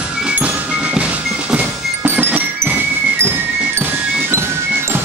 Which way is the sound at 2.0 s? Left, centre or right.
Right.